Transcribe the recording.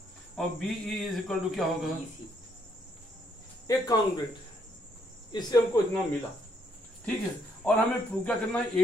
और BE is equal to क्या होगा? एक कॉन्ग्रुएंट। इससे हमको इतना मिला, ठीक है। और हमें प्रूव क्या करना है?